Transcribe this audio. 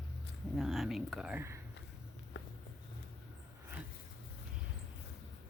Yan ang aming car.